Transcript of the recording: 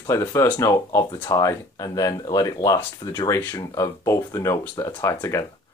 Play the first note of the tie and then let it last for the duration of both the notes that are tied together.